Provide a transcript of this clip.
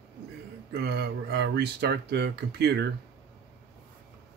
Gonna restart the computer.